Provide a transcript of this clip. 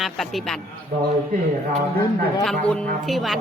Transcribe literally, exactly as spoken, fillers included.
ปฏิบัติ โดยที่เรานั้นได้ ทำบุญที่วัด